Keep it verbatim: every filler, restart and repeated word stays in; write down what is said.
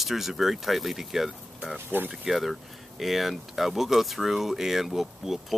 Are very tightly together, uh, formed together, and uh, we'll go through and we'll we'll pull.